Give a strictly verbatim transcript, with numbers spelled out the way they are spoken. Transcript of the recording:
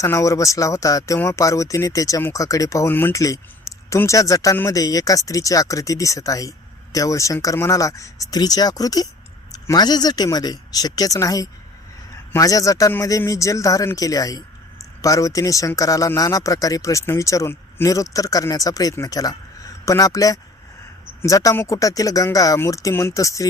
आसनावर बसला होता, तेव्हा पार्वतीने त्याच्या मुखाकडे पाहून म्हटले, तुमच्या जटांमध्ये एका स्त्रीची आकृती दिसत आहे. त्यावर शंकर म्हणाला, स्त्रीची आकृती माझ्या जटेमध्ये? शक्यच नाही. माझ्या जटांमध्ये मी जल धारण केले आहे. पार्वतीने शंकराला नाना प्रकारे प्रश्न विचारून निरुत्तर करण्याचा प्रयत्न केला, पण आपल्या जटामुकुटातील गंगा मूर्तिमंत स्त्री.